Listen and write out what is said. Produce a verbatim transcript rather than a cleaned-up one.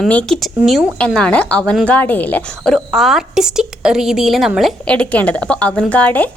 Make it new എന്നാണ് അവൻഗാർഡയിൽ ഒരു artistic രീതിയിൽ നമ്മൾ എടുക്കേണ്ടത്. അപ്പോൾ അവൻഗാർഡെ.